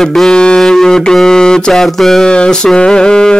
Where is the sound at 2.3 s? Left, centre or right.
Centre.